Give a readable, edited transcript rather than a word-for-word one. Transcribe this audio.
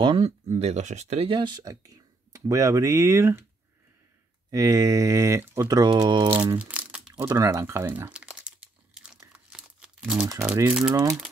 De dos estrellas aquí. Voy a abrir otro naranja, venga. Vamos a abrirlo.